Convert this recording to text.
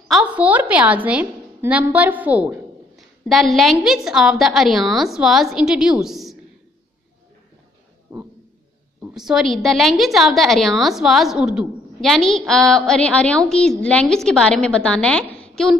अब 4 पे आ जाएं। Number 4, the language of the Aryans was introduce, sorry, the language of the Aryans was Urdu. यानी आर्याओं की language के बारे में बताना है कि उन।